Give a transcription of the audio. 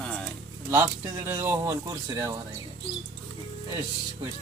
লাস্টে যেটা অপমান করছে রে আমার। ইস।